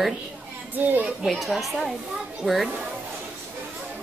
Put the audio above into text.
D. Wait till I slide. Word.